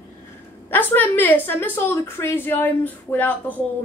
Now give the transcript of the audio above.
That's what I miss. I miss all the crazy items without the whole